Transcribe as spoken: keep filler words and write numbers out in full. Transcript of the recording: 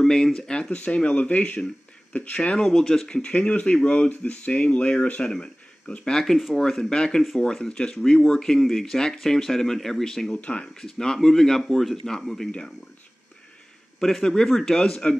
Remains at the same elevation, the channel will just continuously erode through the same layer of sediment. It goes back and forth and back and forth, and it's just reworking the exact same sediment every single time because it's not moving upwards, it's not moving downwards. But if the river does a